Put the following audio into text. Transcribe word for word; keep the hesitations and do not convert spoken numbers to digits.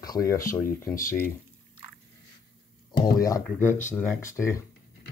Clear so you can see all the aggregates the next day.